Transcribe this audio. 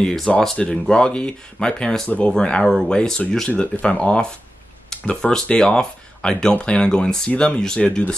Exhausted and groggy. My parents live over an hour away, so usually if I'm off, the first day off, I don't plan on going to see them. Usually I do the